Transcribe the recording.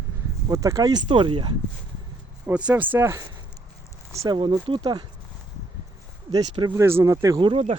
От така історія. Оце все воно тут. Десь приблизно на тих городах.